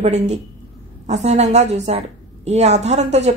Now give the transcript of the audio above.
పడింది. అసహనంగా చూశాడు. ఏ ఆధారంతో?